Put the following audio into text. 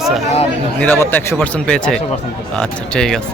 নিরাপত্তা 100% পেয়েছে। আচ্ছা, ঠিক আছে।